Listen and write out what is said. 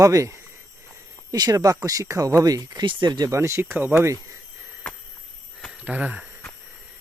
অভাবে, ঈশ্বরের বাক্য শিক্ষা অভাবে, খ্রিস্টের যে বাণী শিক্ষা অভাবে তারা।